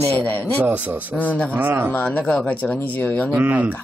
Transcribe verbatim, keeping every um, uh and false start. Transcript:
だよね。そうそうそう。うん、だからさ、まあ、中川会長がにじゅうよねんまえか。